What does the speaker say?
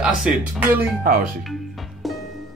I said, really? How is she?